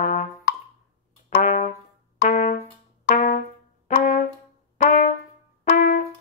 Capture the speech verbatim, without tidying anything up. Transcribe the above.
(no speech)